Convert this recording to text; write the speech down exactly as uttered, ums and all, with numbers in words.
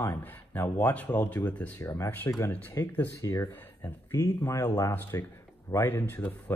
Now watch what I'll do with this here. I'm actually gonna take this here and feed my elastic right into the foot.